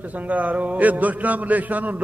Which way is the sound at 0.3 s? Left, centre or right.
Right.